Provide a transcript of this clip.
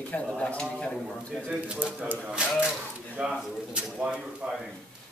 The backseat of Academy Worms. It did flip though, John. John, while you were fighting.